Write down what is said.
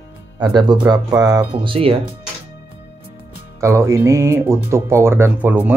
Ada beberapa fungsi ya. Kalau ini untuk power dan volume.